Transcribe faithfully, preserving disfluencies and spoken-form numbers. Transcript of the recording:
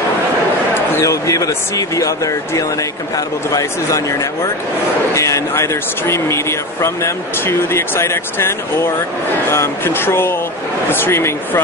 You'll be able to see the other D L N A compatible devices on your network and either stream media from them to the Excite X ten or um, control the streaming from